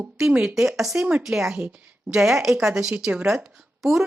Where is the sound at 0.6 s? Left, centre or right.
Centre.